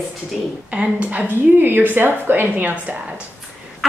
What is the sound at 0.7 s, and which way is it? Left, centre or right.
A woman's voice, right.